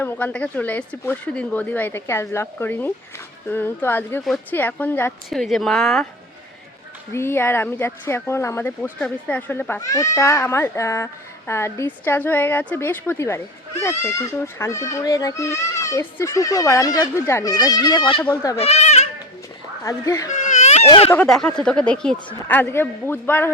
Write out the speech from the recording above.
ওখান থেকে চলে এসেছি পরশু দিন বৌদি বাড়ি থেকে, আর ব্লগ করিনি। তো আজকে করছি। এখন যাচ্ছি ওই যে মা, রি আর আমি যাচ্ছি এখন আমাদের পোস্ট অফিসে। আসলে পাসপোর্টটা আমার ডিসচার্জ হয়ে গেছে বৃহস্পতিবারে, ঠিক আছে, কিন্তু শান্তিপুরে নাকি এসছে শুক্রবার, আমি যতদূর জানি। এবার গিয়ে কথা বলতে হবে। আজকে এ তোকে দেখাচ্ছি, তোকে দেখিয়েছি। আজকে বুধবার।